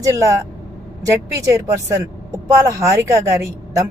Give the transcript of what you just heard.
జిల్లా ZP chairperson Uppala Harika గారి.